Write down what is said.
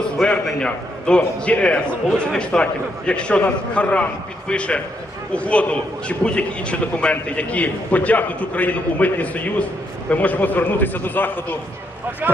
Звернення до ЄС, Сполучених Штатів, якщо нас гарант підпише угоду чи будь-які інші документи, які потягнуть Україну у митний союз, ми можемо звернутися до Заходу.